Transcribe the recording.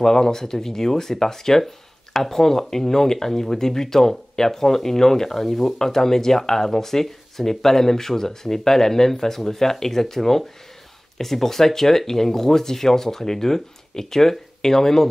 On va voir dans cette vidéo, c'est parce que apprendre une langue à un niveau débutant et apprendre une langue à un niveau intermédiaire à avancé, ce n'est pas la même chose, ce n'est pas la même façon de faire exactement. Et c'est pour ça qu'il y a une grosse différence entre les deux et que énormément